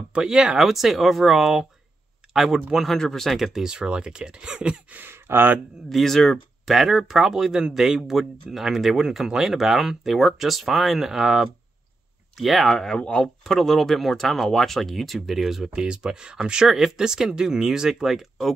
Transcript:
But yeah, I would say overall, I would 100% get these for like a kid. These are better probably than they would. I mean, they wouldn't complain about them. They work just fine. Yeah, I'll put a little bit more time. I'll watch like YouTube videos with these, but I'm sure if this can do music like